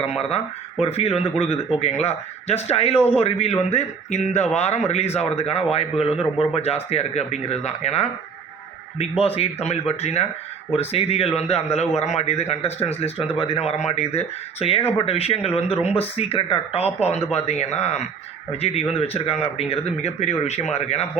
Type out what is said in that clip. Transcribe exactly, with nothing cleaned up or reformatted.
மாதிரி தான் ஒரு ஃபீல் வந்து கொடுக்குது, ஓகேங்களா? ஜஸ்ட் ஐ லோகோ ரிவீல் வந்து இந்த வாரம் ரிலீஸ் ஆகிறதுக்கான வாய்ப்புகள் வந்து ரொம்ப ரொம்ப ஜாஸ்தியாக இருக்குது அப்படிங்கிறது தான். ஏன்னா Bigg Boss eight Tamil பற்றின ஒரு செய்திகள் வந்து அந்த அளவுக்கு வரமாட்டேங்குது. கண்டஸ்டன்ஸ் லிஸ்ட் வந்து பார்த்தீங்கன்னா வரமாட்டேங்குது. ஸோ ஏகப்பட்ட விஷயங்கள் வந்து ரொம்ப சீக்ரெட்டாக டாப்பாக வந்து பார்த்தீங்கன்னா விஜய் டிவி வந்து வச்சுருக்காங்க அப்படிங்கிறது மிகப்பெரிய ஒரு விஷயமா இருக்குது. ஏன்னா.